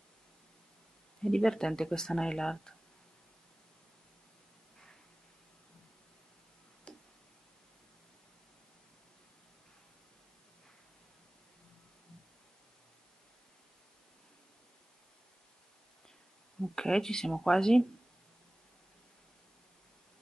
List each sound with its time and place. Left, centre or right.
1.2 s speech: centre
6.9 s tick: left
16.7 s speech: centre